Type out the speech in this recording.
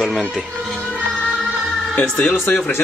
Actualmente. Yo lo estoy ofreciendo.